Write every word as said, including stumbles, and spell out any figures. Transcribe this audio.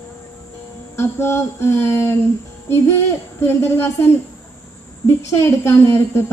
അപ്പോ ഇത് പുരന്ദരദാസൻ ഭിക്ഷ എടുക്കാൻ നേരത്ത്.